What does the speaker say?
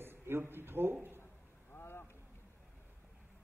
Et au petit trot.